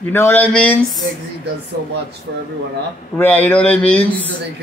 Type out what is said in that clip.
You know what I mean? Yeah, 'cause he does so much for everyone, huh? Yeah, you know what I mean?